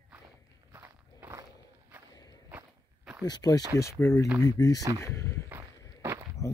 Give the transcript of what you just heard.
This place gets very busy. On